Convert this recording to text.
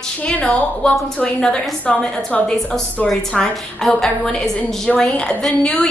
Channel. Welcome to another installment of 12 Days of Storytime. I hope everyone is enjoying the new